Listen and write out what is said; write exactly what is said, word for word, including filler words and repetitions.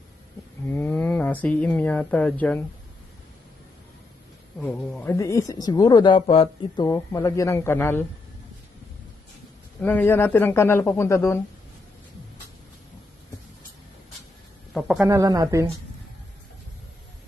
Hmm, nasi M yata dyan. Oo. Ay, di, siguro dapat ito malagyan ng kanal. Lagyan natin ng kanal papunta doon. Papakanalan natin.